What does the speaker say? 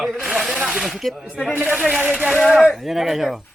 Hindi masikip. Ayan na guys oh.